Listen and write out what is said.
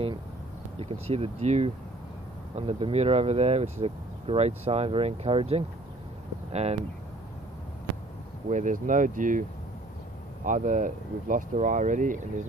You can see the dew on the Bermuda over there, which is a great sign, very encouraging. And where there's no dew, either we've lost the rye already and there's